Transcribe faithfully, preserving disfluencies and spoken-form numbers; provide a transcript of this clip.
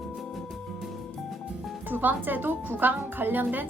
두 번째도 구강 관련된.